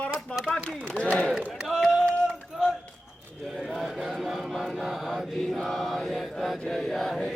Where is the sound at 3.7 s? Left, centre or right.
Centre.